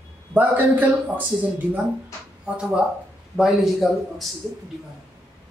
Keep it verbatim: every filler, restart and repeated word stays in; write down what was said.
Biochemical oxygen demand অথবা biological oxygen demand.